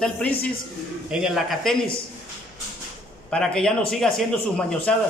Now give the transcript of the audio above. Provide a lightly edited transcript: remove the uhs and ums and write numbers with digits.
Hotel Princess, en el Acatenis, para que ya no siga haciendo sus mañosadas.